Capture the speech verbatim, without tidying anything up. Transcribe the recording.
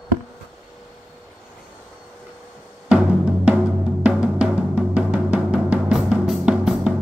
(no speech)